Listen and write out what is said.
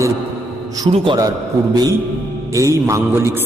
শুরু করার পূর্বেই এই মাঙ্গলিক।